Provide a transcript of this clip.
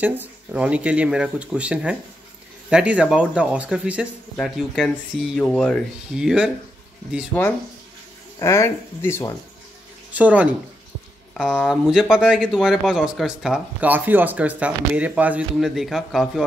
Ronnie के लिए मेरा कुछ क्वेश्चन है, that is about the Oscar fishes that you can see over here, this one and this one. So Ronnie, मुझे पता है कि तुम्हारे पास ऑस्कर्स था, काफ़ी ऑस्कर्स था, मेरे पास भी तुमने देखा काफ़ी।